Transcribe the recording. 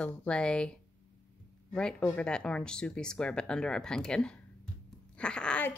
Lay right over that orange swoopy square, but under our pumpkin. Haha,